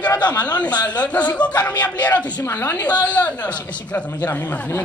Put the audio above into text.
Ρωτώ, μαλώνεις. Μαλώνω. Θα σου κάνω μια απλή ερώτηση, μαλώνεις. Μαλώνω. Εσύ κράτα με γερά, μη.